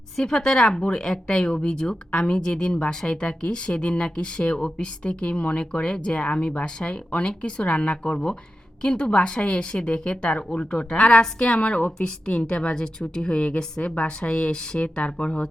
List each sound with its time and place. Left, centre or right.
0.2 s speech: centre
11.9 s a woman's voice: centre